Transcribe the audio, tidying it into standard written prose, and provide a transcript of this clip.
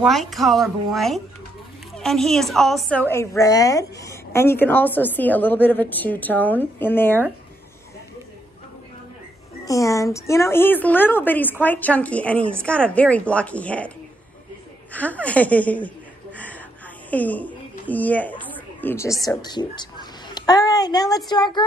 White collar boy, and he is also a red, and you can also see a little bit of a two-tone in there. And, you know, he's little, but he's quite chunky, and he's got a very blocky head. Hi. Hi. Yes, you're just so cute. All right, now let's do our girl.